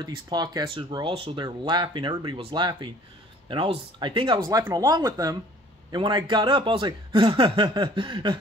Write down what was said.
These podcasters were also there laughing. Everybody was laughing. And I think I was laughing along with them. And when I got up, I was like,